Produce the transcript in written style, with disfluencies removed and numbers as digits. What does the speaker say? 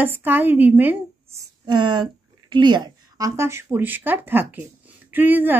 Sky remains clear, আকাশ পরিষ্কার থাকে। Trees.